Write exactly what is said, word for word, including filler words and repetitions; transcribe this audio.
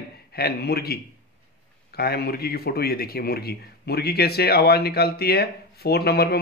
हैन मुर्गी। कहाँ है मुर्गी की फोटो? ये देखिए मुर्गी। मुर्गी कैसे आवाज निकालती है? फोर्थ नंबर पे।